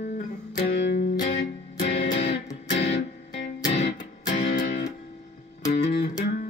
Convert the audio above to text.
(no speech)